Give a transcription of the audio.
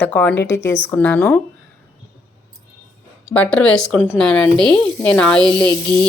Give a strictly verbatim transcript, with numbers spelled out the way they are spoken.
Quantity తీసుకున్నాను. Butter వేసుకుంటున్నానండి నేను. ఆయిల్, గీ.